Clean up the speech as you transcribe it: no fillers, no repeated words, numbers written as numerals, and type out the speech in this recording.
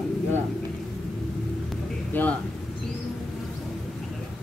Kela. Kela.